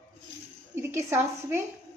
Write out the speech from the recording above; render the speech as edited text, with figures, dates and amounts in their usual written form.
ಇದಕ್ಕೆ ಸಾಸಿವೆ.